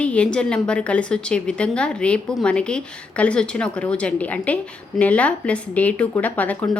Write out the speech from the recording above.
Angel number కలిసి వచ్చే విధంగా రేపు మనకి కలిసి వచ్చిన ఒక రోజు అండి. అంటే నెల ప్లస్ డేటు కూడా 11వ.